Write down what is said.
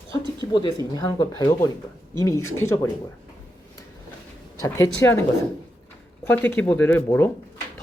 QWERTY 키보드에서 이미 하는 걸 배워버린 거야. 이미 익숙해져 버린 거야. 자, 대체하는 것은 QWERTY 키보드를 뭐로?